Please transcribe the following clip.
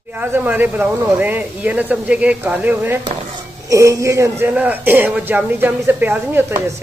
प्याज हमारे ब्राउन हो रहे हैं, ये ना समझे कि काले हुए हैं, ये जो ना वो जामनी जामनी से प्याज नहीं होता जैसे।